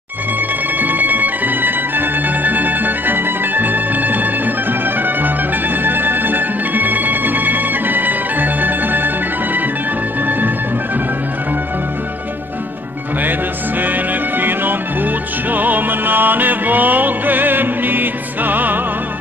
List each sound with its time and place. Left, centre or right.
0.7 s music: right
13.7 s music: right